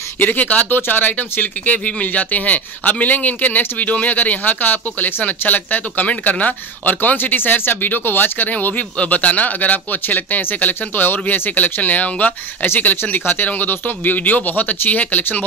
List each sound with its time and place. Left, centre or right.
0.2 s speech: left
12.6 s speech: left